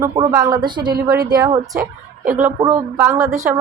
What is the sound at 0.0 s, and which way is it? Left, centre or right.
A woman's voice, centre.